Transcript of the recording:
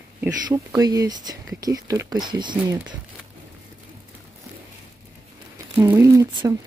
И шубка есть, каких только здесь нет. Мыльница.